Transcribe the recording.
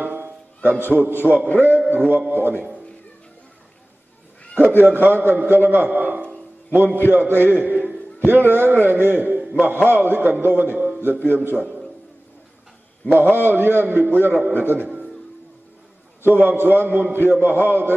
Kan chhut chhuak rek ruak tawh a ni. Khatiang khan kan kal anga, hmunphiah te hi thil reng reng hi mahal hi kan do a ni, ZPM chuan. Mahal hian mipui a rap bet a ni. Chuvang chuan hmunphiah mahal te.